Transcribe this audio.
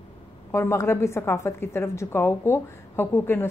और मगरबी सकाफ़त की तरफ झुकाव को हकूक़।